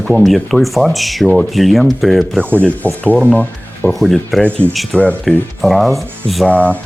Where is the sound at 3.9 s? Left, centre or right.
Centre.